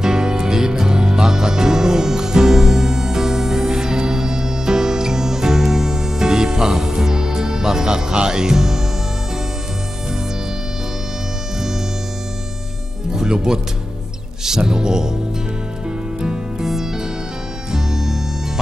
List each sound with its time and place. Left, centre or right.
0.0 s music: centre
13.1 s music: centre
16.2 s music: centre